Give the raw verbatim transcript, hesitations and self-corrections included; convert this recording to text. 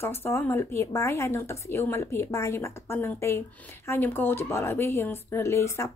ករសមួយស្លាបព្រាបាយ ហើយនិងទឹកស៊ីអ៊ីវមួយស្លាបព្រាបាយ ខ្ញុំដាក់តែប៉ុណ្្នឹងទេ ហើយខ្ញុំកូរច្របល់ឲ្យវារៀងរលាយសព្វ។